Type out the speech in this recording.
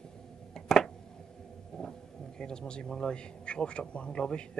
Okay, das muss ich mal gleich im Schraubstock machen, glaube ich.